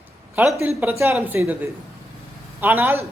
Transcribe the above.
களத்தில் பிரச்சாரம் செய்தது. ஆனால்